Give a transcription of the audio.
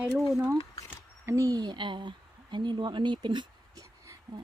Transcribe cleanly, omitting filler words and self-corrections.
รู้เนาะ อันนี้รวม อันนี้เป็น